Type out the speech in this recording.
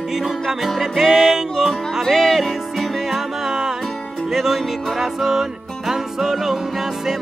Y nunca me entretengo a ver si me aman. Le doy mi corazón tan solo una semana.